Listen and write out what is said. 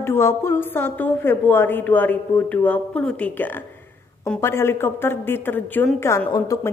21 Februari 2023. 4 helikopter diterjunkan untuk